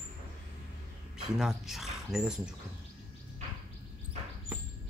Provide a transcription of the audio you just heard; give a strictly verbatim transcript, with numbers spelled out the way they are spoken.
비나 쫙 내렸으면 좋겠네.